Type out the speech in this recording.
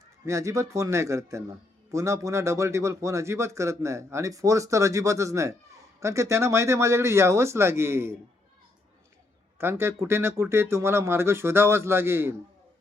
मी अजिबात फोन नाही करत त्यांना. पुन्हा पुन्हा डबल टिबल फोन अजिबात करत नाही आणि फोर्स तर अजिबातच नाही, कारण की त्यांना माहिती आहे माझ्याकडे यावंच लागेल, कारण काय कुठे ना कुठे तुम्हाला मार्ग शोधावाच लागेल.